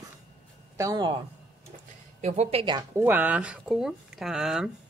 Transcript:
Então, ó, eu vou pegar o arco, tá?